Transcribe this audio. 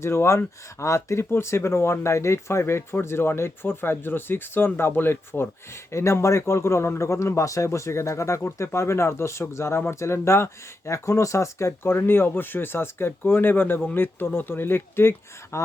01777198584, 01845061884। এই নাম্বারে কল করে অনলাইন করতেন, বাসায় বসে কেনাকাটা করতে পারবেন। আর দর্শক, যারা আমার চ্যানেলটা এখনও সাবস্ক্রাইব করেনি, অবশ্যই সাবস্ক্রাইব করে নেবেন এবং নিত্য নতুন ইলেকট্রিক।